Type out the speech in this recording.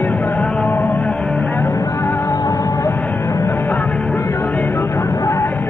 Round and around.